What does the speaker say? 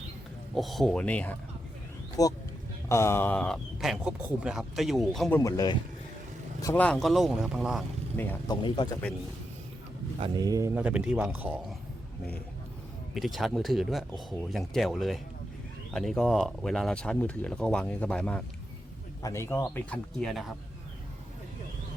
โอ้โห นี่ฮะ พวก แผงควบคุมนะครับ จะอยู่ข้างบนหมดเลย ข้างล่างก็โล่งเลยครับข้างล่างนี่ฮะตรงนี้ก็จะเป็น อันนี้น่าจะเป็นที่วางของนี่ มีที่ชาร์จมือถือด้วย โอ้โหยังแจ๋วเลย อันนี้ก็เวลาเราชาร์จมือถือแล้วก็วางนี่สบายมาก อันนี้ก็เป็นคันเกียร์นะครับ